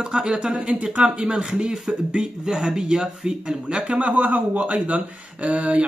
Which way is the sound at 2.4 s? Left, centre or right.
Centre.